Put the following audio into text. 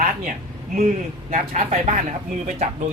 ร์จเนี่ยมือนะครับชาร์จไฟบ้านนะครับ มือไปจับโดน